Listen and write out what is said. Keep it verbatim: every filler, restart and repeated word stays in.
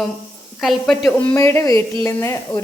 കൽപ്പറ്റ ഉമ്മയുടെ വീട്ടിൽ നിന്ന് ഒരു.